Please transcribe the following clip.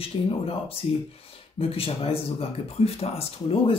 Stehen oder ob Sie möglicherweise sogar geprüfter Astrologe